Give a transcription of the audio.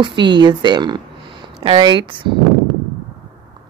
Sufism. All right.